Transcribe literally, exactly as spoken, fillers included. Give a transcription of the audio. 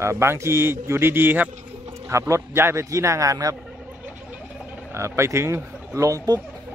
บางทีอยู่ดีๆครับ ขับรถย้ายไปที่หน้างานครับ ไปถึงลงปุ๊บ